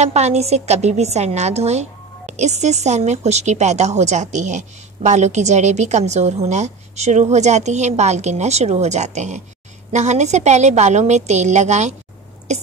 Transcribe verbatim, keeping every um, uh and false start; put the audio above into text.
पानी से कभी भी सर ना धोएं, इससे सर में खुश्की पैदा हो जाती है, बालों की जड़ें भी कमज़ोर होना शुरू हो जाती हैं, बाल गिरना शुरू हो जाते हैं। नहाने से पहले बालों में तेल लगाएं। इस।